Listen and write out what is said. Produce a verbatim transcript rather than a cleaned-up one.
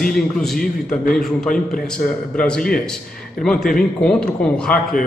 Inclusive também junto à imprensa brasiliense. Ele manteve encontro com o hacker.